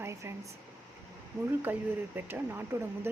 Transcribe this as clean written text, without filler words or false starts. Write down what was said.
hi friends, முழு கல்வியுரிமை பெற்ற நாட்டோட முதல்